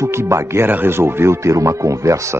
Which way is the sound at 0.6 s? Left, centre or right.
Right.